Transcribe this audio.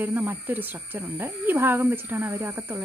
വരുന്ന മറ്റൊരു സ്ട്രക്ചറുണ്ട്. ഈ ഭാഗം വെച്ചിട്ടാണ് അവർ അകത്തുള്ള